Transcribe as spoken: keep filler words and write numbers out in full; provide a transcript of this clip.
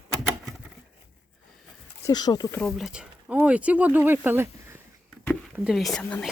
Ці що тут роблять? Ой, ці воду випили. Подивися на них.